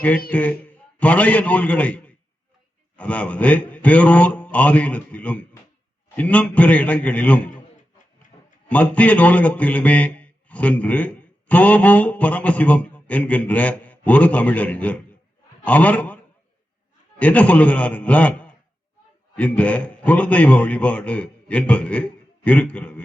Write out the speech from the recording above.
கேட்டு பழைய நூல்களை, அதாவது பேரூர் ஆதீனத்திலும் இன்னும் பிற இடங்களிலும் மத்திய நூலகத்திலுமே சென்று தோமு பரமசிவம் என்கின்ற ஒரு தமிழறிஞர், அவர் என்ன சொல்லுகிறார் என்றால், இந்த குலதெய்வ வழிபாடு என்பது இருக்கிறது.